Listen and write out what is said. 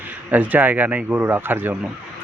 জায়গা নেই গরু রাখার জন্য।